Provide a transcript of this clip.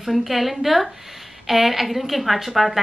Calendar, and I didn't care much about